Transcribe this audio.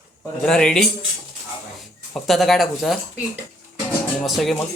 जरा रेडी. फक्त आता काय टाकूचा? पीठ. आणि मस्त की मग.